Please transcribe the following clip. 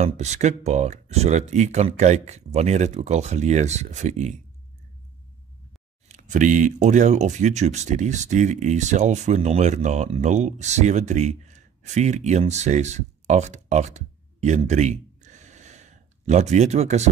Beskikbaar sodat u kan kyk wanneer dit ook al geleë is vir u. Vir die audio of YouTube studie stuur u selfoonnommer na 073 416 8813. Laat weet ook.